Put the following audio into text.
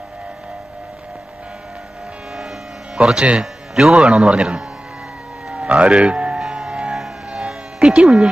കുറച്ച് രൂപ വേണമെന്ന് പറഞ്ഞിരുന്നു. ആര്? കിട്ടിയോ കുഞ്ഞെ?